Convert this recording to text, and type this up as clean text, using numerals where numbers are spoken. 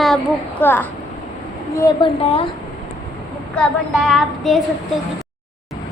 Book का ये Bhandara, book का भंडारा आप देख सकते हो।